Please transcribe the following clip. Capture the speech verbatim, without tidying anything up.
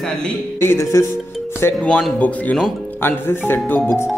This is set one books, you know, and this is set two books.